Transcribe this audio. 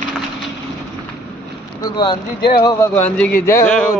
भगवान जी जय हो, भगवान जी की जय हो।